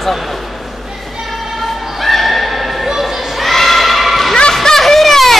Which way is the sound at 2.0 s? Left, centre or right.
Centre.